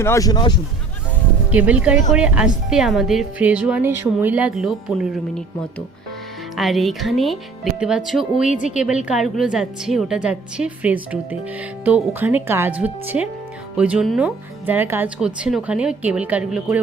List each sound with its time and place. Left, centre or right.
0.0 s speech: centre
1.5 s speech: centre
6.6 s speech: centre